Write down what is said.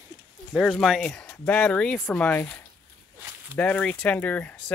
There's my battery for my battery tender.